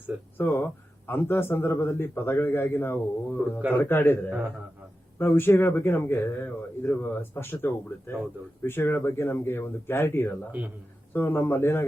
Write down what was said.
So ಅಂತ ಸಂದರ್ಭದಲ್ಲಿ ಪದಗಳಿಗಾಗಿ ನಾವು ತಡಕಾಡಿದ್ರೆ ನಾವು ವಿಷಯಗಳ ಬಗ್ಗೆ ನಮ್ಗೆ ಇದ್ರ ಸ್ಪಷ್ಟತೆ ಹೋಗ್ಬಿಡುತ್ತೆ. ವಿಷಯಗಳ ಬಗ್ಗೆ ನಮ್ಗೆ ಒಂದು ಕ್ಲಾರಿಟಿ ಇರಲ್ಲ. ಸೊ ನಮ್ಮಲ್ಲಿ ಏನಾಗುತ್ತೆ.